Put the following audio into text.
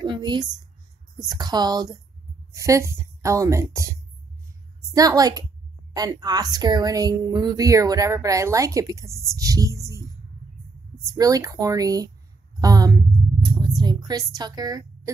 Movies is called Fifth Element. It's not like an Oscar-winning movie or whatever, but I like it because it's cheesy. It's really corny. What's his name? Chris Tucker.